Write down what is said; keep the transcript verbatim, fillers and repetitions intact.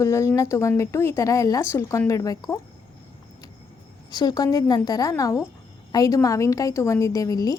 ಬೆಳ್ಳುಳ್ಳಿನ ತೊಗೊಂಡ್ಬಿಟ್ಟು ಈ ಥರ ಎಲ್ಲ ಸುಲ್ಕೊಂಡ್ಬಿಡಬೇಕು. ಸುಲ್ಕೊಂಡಿದ ನಂತರ ನಾವು ಐದು ಮಾವಿನಕಾಯಿ ತೊಗೊಂಡಿದ್ದೇವೆ ಇಲ್ಲಿ.